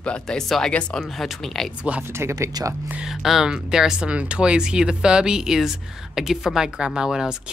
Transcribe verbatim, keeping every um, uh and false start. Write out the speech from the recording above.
Birthday, so I guess on her twenty-eighth we'll have to take a picture. Um, there are some toys here. The Furby is a gift from my grandma when I was a kid.